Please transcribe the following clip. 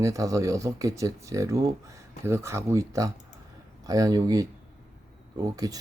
넷, 다섯, 여섯 개째로 계속 가고 있다. 과연 여기 이렇게.